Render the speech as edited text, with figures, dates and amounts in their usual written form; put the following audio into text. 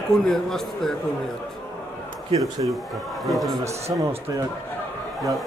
Vastustaja kunnioittaa. Kiitoksia Jukka Rantanen näistä sanoista ja.